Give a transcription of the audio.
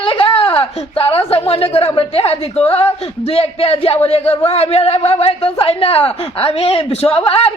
তারা সব মনে করে আমরা টেহা দিত, দুই এক টেহা দিয়ে আবার ইয়ে করবো। আমি আর বাবা তো চাই না, আমি সবার।